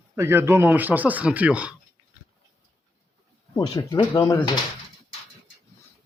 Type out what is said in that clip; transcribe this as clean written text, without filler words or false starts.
Eğer donmamışlarsa sıkıntı yok. O şekilde devam edeceğiz.